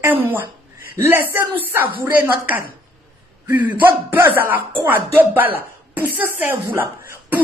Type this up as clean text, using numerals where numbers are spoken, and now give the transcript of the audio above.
Un mois. Laissez-nous savourer notre CAN. Oui, votre buzz à la con à deux balles. Poussez ça vous là.